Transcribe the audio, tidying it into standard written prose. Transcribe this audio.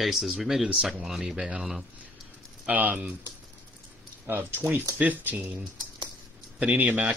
Cases. We may do the second one on eBay. I don't know. Of 2015 Panini Immaculate.